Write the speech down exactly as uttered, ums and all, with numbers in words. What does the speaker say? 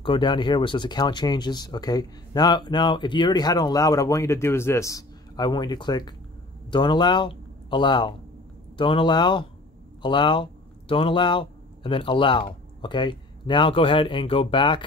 Go down to here where it says account changes. Okay, now, now if you already had on allow, what I want you to do is this. I want you to click don't allow, allow, don't allow, allow, don't allow, and then allow. Okay, now go ahead and go back.